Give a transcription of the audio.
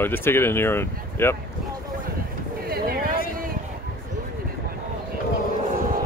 Just take it in your own. Yep.